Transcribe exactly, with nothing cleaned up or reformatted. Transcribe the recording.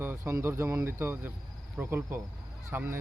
সৌন্দর্যমণ্ডিত যে প্রকল্প সামনে।